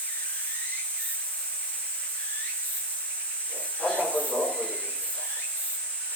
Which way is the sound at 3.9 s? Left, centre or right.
Left.